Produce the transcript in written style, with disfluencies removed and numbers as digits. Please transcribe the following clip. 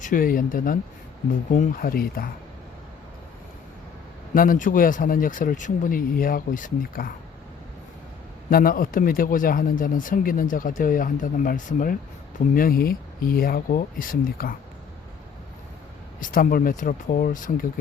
주의 연대는 무궁하리이다. 나는 죽어야 사는 역사를 충분히 이해하고 있습니까? 나는 으뜸이 되고자 하는 자는 섬기는 자가 되어야 한다는 말씀을 분명히 이해하고 있습니까? 이스탄불 메트로폴 선교교.